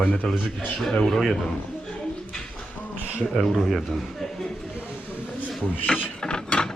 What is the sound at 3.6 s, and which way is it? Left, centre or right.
Speech, centre.